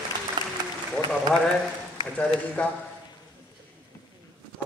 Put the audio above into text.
बहुत आभार है आचार्य जी का।